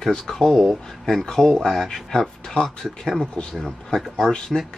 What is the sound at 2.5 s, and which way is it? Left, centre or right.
Speech, centre.